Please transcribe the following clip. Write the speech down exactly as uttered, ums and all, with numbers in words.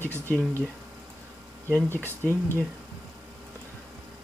Деньги. Яндекс Деньги.